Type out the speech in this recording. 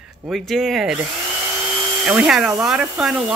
We did. And we had a lot of fun along.